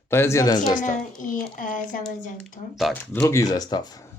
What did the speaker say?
To jest jeden zestaw. I zamarzniętą. Tak, drugi zestaw.